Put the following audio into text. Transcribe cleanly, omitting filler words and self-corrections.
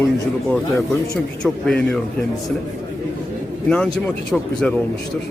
Oyunculuk ortaya koymuş. Çünkü çok beğeniyorum kendisini. İnancım o ki çok güzel olmuştur.